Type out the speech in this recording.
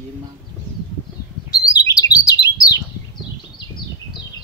Ye ma.